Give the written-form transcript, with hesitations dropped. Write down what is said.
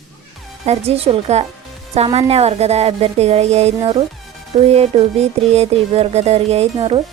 ಅರ್ಜಿ ಶುಲ್ಕ: ಸಾಮಾನ್ಯ ವರ್ಗದ ಅಭ್ಯರ್ಥಿಗಳಿಗೆ 500, 2A, 2B, 3A, 3B ವರ್ಗದವರಿಗೆ 500.